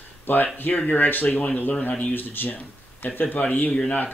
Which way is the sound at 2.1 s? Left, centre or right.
Left.